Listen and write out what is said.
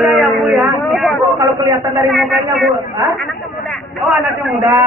Ya Bu ya. Kalau kelihatan dari mukanya Bu. Hah? Anaknya muda. Oh, anaknya muda.